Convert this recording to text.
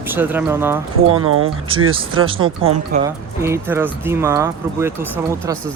Przedramiona płoną, czuję straszną pompę i teraz Dima próbuje tą samą trasę.